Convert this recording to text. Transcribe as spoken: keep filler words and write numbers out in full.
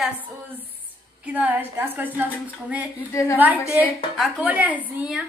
As, os, que nós, as coisas que nós vamos comer. Vai, vai ter a colherzinha.